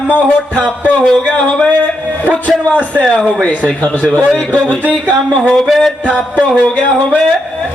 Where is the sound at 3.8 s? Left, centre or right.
Left.